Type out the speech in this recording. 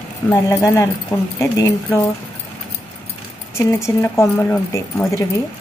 మెల్లగా నలుపుకుంటే దీంట్లో చిన్న చిన్న కొమ్మలు ఉంటాయి ముదిరివి.